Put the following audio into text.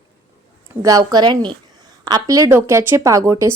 गावकऱ्यांनी आपले डोक्याचे पागोटे.